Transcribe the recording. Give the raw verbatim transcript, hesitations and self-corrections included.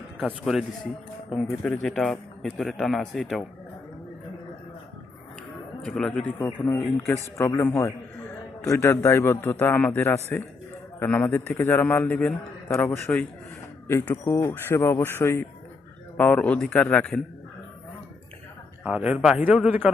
কাজ করে দিছি, এবং ভেতরে যেটা ভেতরে টানা আছে এটাও। এগুলো যদি কখনো ইনকেস প্রবলেম হয় তো এটার দায়বদ্ধতা আমাদের আছে, কারণ আমাদের থেকে যারা মাল নেবেন তারা অবশ্যই এইটুকু সেবা অবশ্যই পাওয়ার অধিকার রাখেন। আর এর বাহিরেও যদি কারো।